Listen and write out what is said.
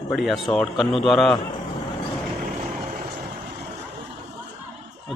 बढ़िया शॉट कन्नू द्वारा।